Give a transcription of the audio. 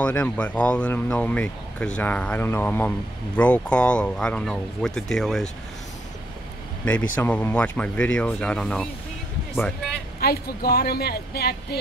Of them, but all of them know me because I don't know, I'm on roll call or I don't know what the deal is. Maybe some of them watch my videos, I don't know. But I forgot them back there.